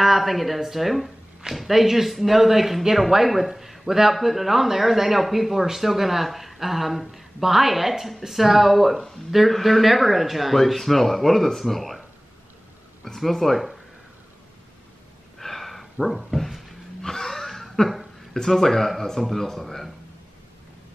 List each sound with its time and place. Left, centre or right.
0.0 s speech: centre
13.0 s speech: centre
15.3 s a sound: centre
17.0 s wheeze: centre
18.3 s speech: centre